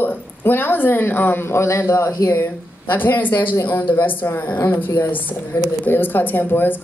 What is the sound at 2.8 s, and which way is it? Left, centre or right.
Speech, left.